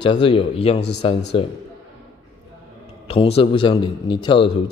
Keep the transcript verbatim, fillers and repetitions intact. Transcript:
假设有一样是三色，同色不相邻，你跳的图。